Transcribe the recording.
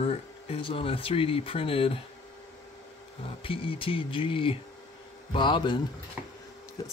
Is on a 3D printed PETG bobbin. Got